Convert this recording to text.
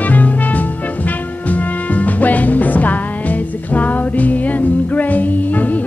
When skies are cloudy and gray.